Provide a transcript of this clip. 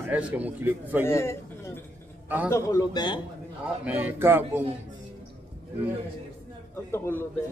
Est ce que mokili ekufaki? Mais ka bongo.